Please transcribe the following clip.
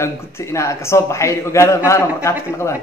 Aan gutay inaan kasoo baxay inay ogaadaan maana markhaati ka noqdaan.